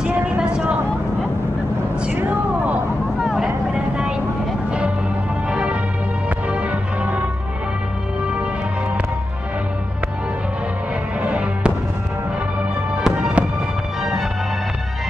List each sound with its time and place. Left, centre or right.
0.0 s speech: centre
2.1 s a sound: right
3.2 s vehicle: centre
5.5 s music: centre
11.2 s music: right
12.9 s fireworks: centre